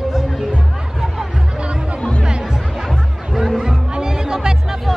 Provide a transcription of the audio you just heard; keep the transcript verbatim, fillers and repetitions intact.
Olha ele compete na boca.